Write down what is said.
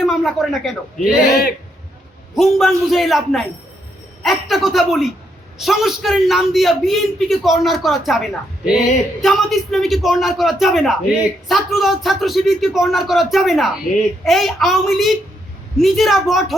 মামলা করে না কেন? হুংবাং বুঝে লাভ নাই। একটা কথা বলি, সংস্কারের নাম দিয়া বিএনপি কে কর্নার করা যাবে না, জামাত ইসলামীকে কর্নার করা যাবে না, ছাত্রদল ছাত্র শিবিরকে কর্নার করা যাবে না। এই আওয়ামী লীগ নিজেরা বট।